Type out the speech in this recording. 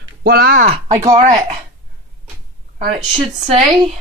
Voila, I got it. And it should say